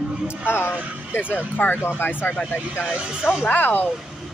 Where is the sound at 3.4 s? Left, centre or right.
Left.